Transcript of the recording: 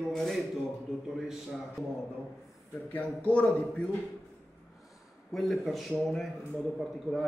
Rovereto, dottoressa Modo, perché ancora di più quelle persone, in modo particolare.